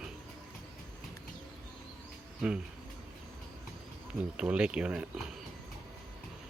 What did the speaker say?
ตัวเล็กอยู่เนี่ย